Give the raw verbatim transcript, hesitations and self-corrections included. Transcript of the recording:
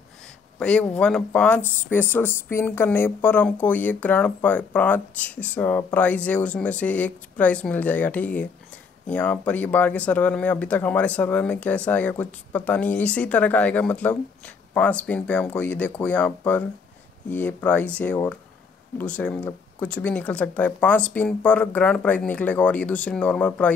एक वन पाँच special spin करने पर हमको ये ग्रांड पाँच प्राइस है उसमें से एक प्राइस मिल जाएगा, ठीक है। यहाँ पर ये बाहर के सर्वर में, अभी तक हमारे सर्वर में कैसा आएगा कुछ पता नहीं है, इसी तरह का आएगा। मतलब पांच स्पिन पे हमको ये देखो यहाँ पर ये प्राइस है और दूसरे मतलब कुछ भी निकल सकता है। पांच स्पिन पर ग्रांड प्राइस निकलेगा और ये दूसरी नॉर्मल प्राइस।